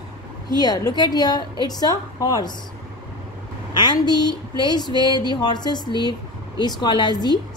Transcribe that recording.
Here, look at here, it's a horse. And the place where the horses live is called as the